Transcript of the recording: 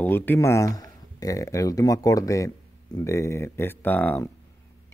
El último acorde de esta.